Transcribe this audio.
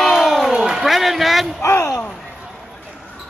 Brennan, man! Oh!